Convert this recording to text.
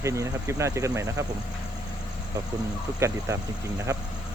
แค่นี้นะครับคลิปหน้าเจอกันใหม่นะครับผม ขอบคุณทุกการติดตามจริงๆนะครับ